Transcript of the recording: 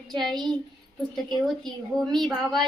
यांच्याही पुस्तके होती. होमी भाभा.